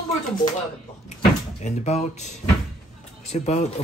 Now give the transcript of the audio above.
걸 좀 먹어야겠다. And it's about.